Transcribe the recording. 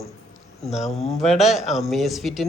നമ്മുടെ അമേസ് ഫിറ്റിന്റെ.